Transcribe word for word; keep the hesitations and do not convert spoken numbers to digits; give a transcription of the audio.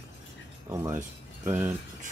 Almost burnt.